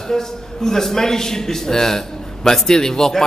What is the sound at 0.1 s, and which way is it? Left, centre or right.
A man's voice, centre.